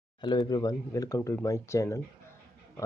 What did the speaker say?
Hello everyone, welcome to my channel.